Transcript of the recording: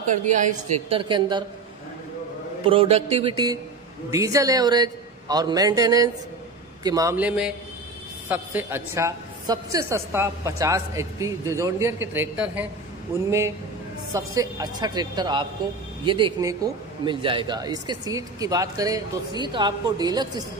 कर दिया है इस ट्रैक्टर के अंदर। Productivity, diesel average और मेंटेनेंस के मामले में सबसे अच्छा, सबसे सस्ता 50 HP जो जॉन डियर के ट्रैक्टर हैं उनमें सबसे अच्छा ट्रैक्टर आपको ये देखने को मिल जाएगा। इसके सीट की बात करें तो सीट आपको डीलक्स।